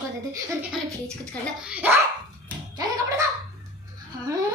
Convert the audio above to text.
दे दे। अरे अरे प्लीज कुछ कर लो। क्या कपड़े दो।